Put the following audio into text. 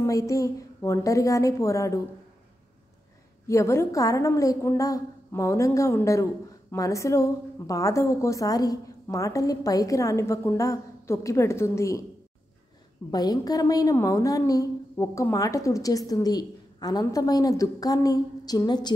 అయితే ఒంటరిగానే పోరాడు. ఎవరూ కారణం లేకుండా మౌనంగా ఉండరు. మనసులో బాధ ఒక్కోసారి మాటల్ని పైకి రానివ్వకుండా తొక్కిపెడుతుంది. భయంకరమైన మౌనాన్ని ఒక్క మాట తుడిచేస్తుంది. అనంతమైన దుఃఖాన్ని చిన్న.